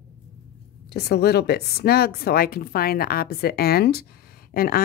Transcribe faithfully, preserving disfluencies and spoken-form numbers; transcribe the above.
Just a little bit snug so I can find the opposite end. And I